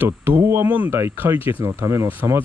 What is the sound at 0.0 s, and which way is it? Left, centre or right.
Speech, right.